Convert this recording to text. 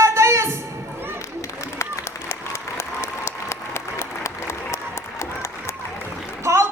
Sokaklardayız.